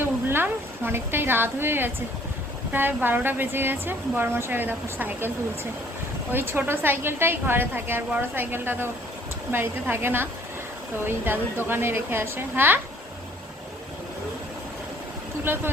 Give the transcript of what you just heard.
উঠলাম, অনেকটাই রাত হয়ে গেছে, প্রায় 12টা বেজে গেছে। বড়মশাই দেখো সাইকেল তুলছে, ওই ছোট সাইকেলটাই ঘরে থাকে, আর বড় সাইকেলটা তো বাড়িতে থাকে না, তো ওই দাদুর দোকানে রেখে আসে। হ্যাঁ তুলে তো।